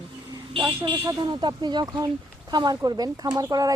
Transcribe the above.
তো আসলে সাধারণত আপনি যখন খামার করবেন, খামার করার